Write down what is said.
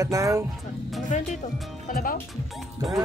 Ng Ano ba yun dito? Kalabaw?